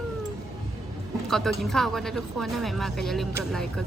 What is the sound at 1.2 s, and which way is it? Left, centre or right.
Speech, centre.